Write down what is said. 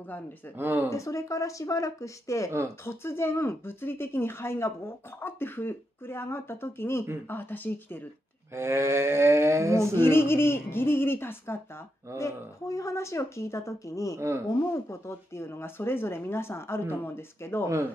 があるんです。でそれからしばらくして、突然物理的に肺がボコって膨れ上がった時に、あ、私生きてる。もうギリギリギリギリ助かった。でこういう話を聞いた時に、思うことっていうのがそれぞれ皆さんあると思うんですけど、